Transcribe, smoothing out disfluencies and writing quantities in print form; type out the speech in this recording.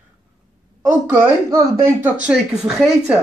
Oké, nou dan ben ik dat zeker vergeten.